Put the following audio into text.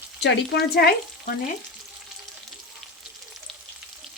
ચડી પણ જાય અને.